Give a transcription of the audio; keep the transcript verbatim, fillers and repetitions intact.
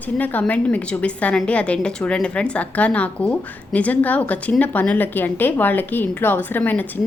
చిన్న కమెంట్ మీకు చూపిస్తానండి, అదేంటో చూడండి ఫ్రెండ్స్. అక్క నాకు నిజంగా ఒక చిన్న పనులకి, అంటే వాళ్ళకి ఇంట్లో అవసరమైన చిన్న